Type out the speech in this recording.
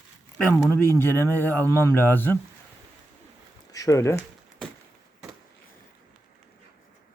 Ben bunu bir incelemeye almam lazım. Şöyle.